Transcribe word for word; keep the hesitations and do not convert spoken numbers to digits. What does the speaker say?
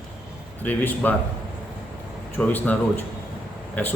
ત્રેવીસ બાર ચોવીસના રોજ. એસો.